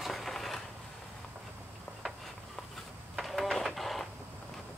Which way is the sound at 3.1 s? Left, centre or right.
Centre.